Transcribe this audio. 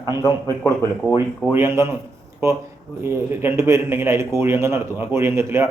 അംഗം കൊടുക്കുമല്ലോ, കോഴി അംഗം. ഇപ്പോൾ രണ്ട് പേരുണ്ടെങ്കിൽ അതിൽ കോഴിയങ്കം നടത്തും. ആ കോഴിയങ്കത്തിൽ.